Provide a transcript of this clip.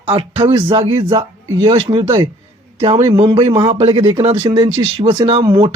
28 जागी यश मिळत आहे. त्यामुळे मुंबई महापालिकेत एकनाथ शिंदेची शिवसेना मोठा.